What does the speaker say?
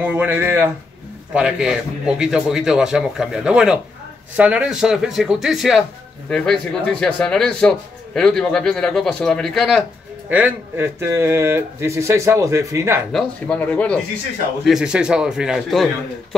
Muy buena idea para que poquito a poquito vayamos cambiando. Bueno, San Lorenzo, Defensa y Justicia. Defensa y Justicia San Lorenzo, el último campeón de la Copa Sudamericana en 16 avos de final, ¿no? Si mal no recuerdo. 16 avos. 16 avos de final. Sí,